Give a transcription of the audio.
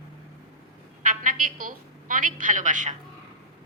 আপনাকে ও অনেক ভালোবাসা।